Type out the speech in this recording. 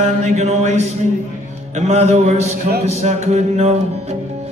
Finally gonna waste me? Am I the worst compass I could know?